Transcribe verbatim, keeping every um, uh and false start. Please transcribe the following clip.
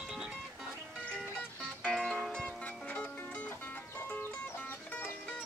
(no speech)